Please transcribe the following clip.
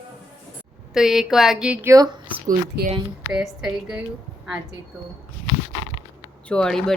તો 1 વાગી ગયો, સ્કૂલથી આવીને ફ્રેશ થઈ ગયું. આજે તો ચોળી.